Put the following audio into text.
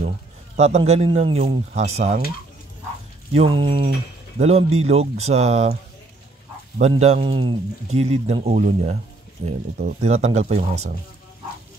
Tatanggalin lang yung hasang, yung dalawang bilog sa bandang gilid ng ulo niya. Ayan, ito, tinatanggal pa yung hasang.